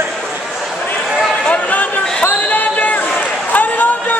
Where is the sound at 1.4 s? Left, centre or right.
Left.